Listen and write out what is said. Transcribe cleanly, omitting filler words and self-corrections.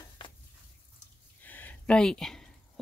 Right.